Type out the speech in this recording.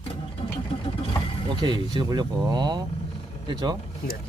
오케이, 지금 걸렸고. 됐죠? 네.